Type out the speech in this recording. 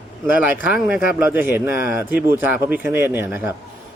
หลาย ๆ ครั้งนะครับเราจะเห็นที่บูชาพระพิฆเนศเนี่ยนะครับ